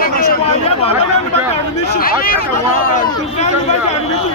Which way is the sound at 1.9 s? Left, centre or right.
Left.